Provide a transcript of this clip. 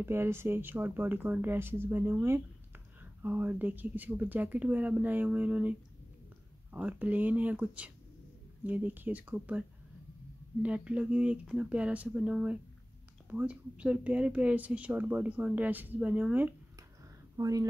प्यारे से short bodycon dresses बने हुए हैं। और देखिए किसी के ऊपर जैकेट वगैरह बनाए हुए हैं इन्होंने और प्लेन है कुछ। ये देखिए इसके ऊपर नेट लगी हुई है, कितना प्यारा सा बना हुआ है। बहुत ही खूबसूरत प्यारे प्यारे से short bodycon dresses बने हुए हैं। और इन।